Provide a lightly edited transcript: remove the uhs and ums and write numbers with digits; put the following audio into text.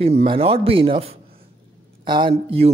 May not be enough and you